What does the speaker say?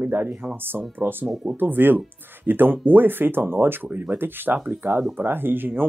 Em relação próxima ao cotovelo. Então, o efeito anódico ele vai ter que estar aplicado para a região